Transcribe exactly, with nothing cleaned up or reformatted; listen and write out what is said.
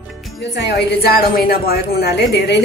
यो चाहिँ अहिले जाडो महिना भएको हुनाले धेरै।